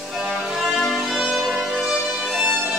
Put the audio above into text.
(no speech)